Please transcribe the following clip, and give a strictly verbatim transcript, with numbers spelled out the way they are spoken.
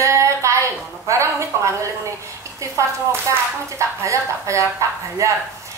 Kae ngono. Barang mit pengangeling istighfar semoga aku mesti tak bayar, tak bayar, tak bayar.